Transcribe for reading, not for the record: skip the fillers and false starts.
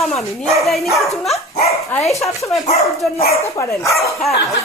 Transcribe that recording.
আমি নিয়ে যাইনি কিছু না। আর এই সব সময় ভুকুর জন্য যেতে পারে না। হ্যাঁ।